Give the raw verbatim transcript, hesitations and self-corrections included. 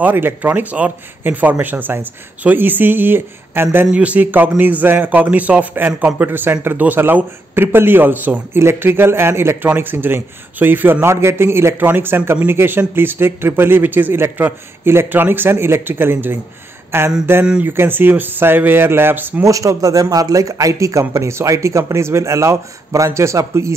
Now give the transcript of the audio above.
Or electronics or information science. So E C E, and then you see Cogniz, Cognisoft and Computer Center, those allow triple E also, electrical and electronics engineering. So if you are not getting electronics and communication, please take triple E, which is electro electronics and electrical engineering. And then you can see Cyware Labs, most of the them are like I T companies. So I T companies will allow branches up to E